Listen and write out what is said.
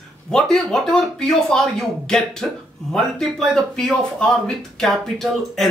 Whatever P of R you get, multiply the P of R with capital N.